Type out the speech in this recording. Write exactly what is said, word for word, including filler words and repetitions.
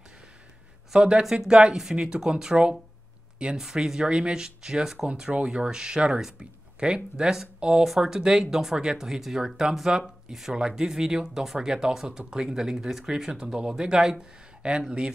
So that's it, guys. If you need to control and freeze your image, just control your shutter speed. Okay, that's all for today. Don't forget to hit your thumbs up if you like this video. Don't forget also to click the link in the description to download the guide and leave